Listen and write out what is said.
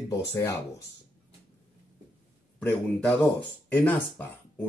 Doceavos. Pregunta 2. En aspa,